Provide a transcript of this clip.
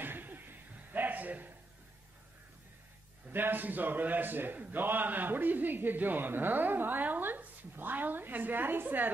That's it. The dancing's over, that's it. Go on now. What do you think you're doing, huh? Violence, violence. And Daddy said.